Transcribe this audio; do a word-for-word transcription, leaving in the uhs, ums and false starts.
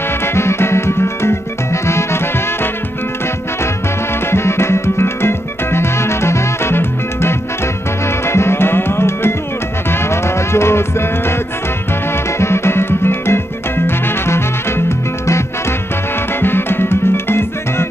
Ah, Joseph.